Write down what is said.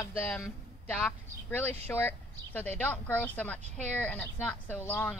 Have them docked really short so they don't grow so much hair and it's not so long.